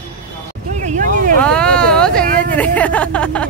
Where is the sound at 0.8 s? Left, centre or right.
Right.